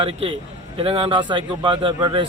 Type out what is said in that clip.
గారికి తెలంగాణ రాష్ట్ర ఐక్య ఉపాధ్యాయ ఫెడరేషన్.